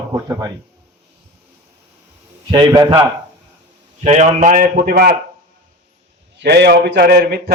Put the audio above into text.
করতে পারি। সেই ব্যথা, সেই অন্যায়ের প্রতিবাদ, সেই অবিচারের মিথ্যা।